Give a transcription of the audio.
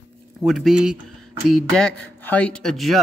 would be the deck height adjust.